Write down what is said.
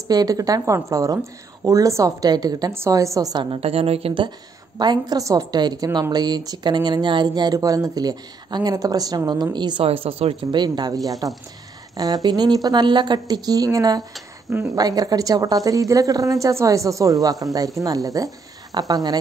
ആയിട്ട് കിട്ടാൻ കോൺഫ്ലവറും ഉള്ളു സോഫ്റ്റായിട്ട് കിട്ടാൻ സോയ സോസാണ് കേട്ടോ ഞാൻ ഒഴിക്കുന്നത്. ഭയങ്കര സോഫ്റ്റ് ആയിരിക്കും. നമ്മൾ ഈ ചിക്കൻ ഇങ്ങനെ ഞാരി ഞാരി പോലെ നിൽക്കില്ലേ, അങ്ങനത്തെ പ്രശ്നങ്ങളൊന്നും ഈ സോയ സോസ് ഒഴിക്കുമ്പോൾ ഉണ്ടാവില്ല കേട്ടോ. പിന്നെ ഇനിയിപ്പോൾ നല്ല കട്ടിക്ക് ഇങ്ങനെ ഭയങ്കര കടിച്ചാൽ പൊട്ടാത്ത രീതിയിലൊക്കെ കിട്ടണമെന്ന് വെച്ചാൽ സോയ സോസ് ഒഴിവാക്കുന്നതായിരിക്കും നല്ലത്. അപ്പം അങ്ങനെ.